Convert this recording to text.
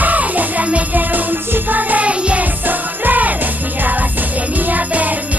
Él es realmente un chico de yeso, respiraba si tenía permiso.